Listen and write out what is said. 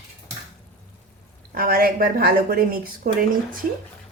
আবার একবার ভালো করে মিক্স করে নিচ্ছি।